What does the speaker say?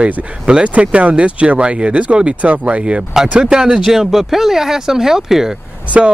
But let's take down this gym right here. This is going to be tough right here. I took down this gym, but apparently I had some help here. So